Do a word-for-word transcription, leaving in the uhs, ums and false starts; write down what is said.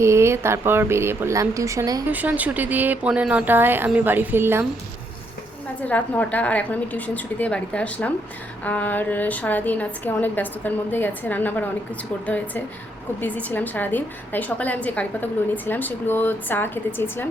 খেয়ে তারপর বেরিয়ে পড়লাম টিউশনে। টিউশন ছুটি দিয়ে পৌনে নটায় আমি বাড়ি ফিরলাম। বাজে রাত নটা, আর এখন আমি টিউশন ছুটি দিয়ে বাড়িতে আসলাম। আর সারাদিন আজকে অনেক ব্যস্ততার মধ্যে গেছে, রান্নাবাড়া অনেক কিছু করতে হয়েছে, খুব বিজি ছিলাম সারাদিন। তাই সকালে আমি যে কারি পাতাগুলো এনেছিলাম সেগুলো চা খেতে চেয়েছিলাম।